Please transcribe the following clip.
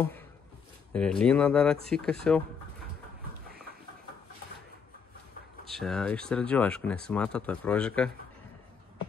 Relyną dar atsikasiau. Čia išsiardžiau, aišku, nesimato, tuoj prožika.